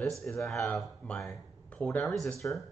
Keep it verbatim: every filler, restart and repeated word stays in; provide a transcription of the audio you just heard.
This is I have my pull down resistor.